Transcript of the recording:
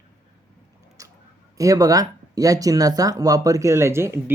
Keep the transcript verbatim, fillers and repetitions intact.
हे बघा, या चिन्हाचा वापर केलेला आहे जे. डी.